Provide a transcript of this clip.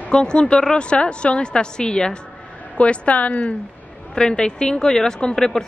Conjunto rosa son estas sillas. Cuestan 35, yo las compré por